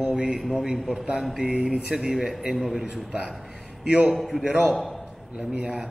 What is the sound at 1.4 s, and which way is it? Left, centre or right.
A man's voice, centre.